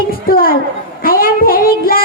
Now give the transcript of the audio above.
To all. I am very glad.